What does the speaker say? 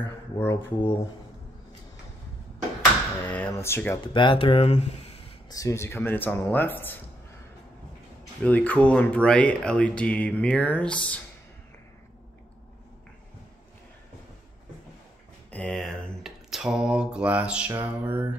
Whirlpool. And let's check out the bathroom. As soon as you come in, it's on the left. Really cool and bright LED mirrors. And tall glass shower.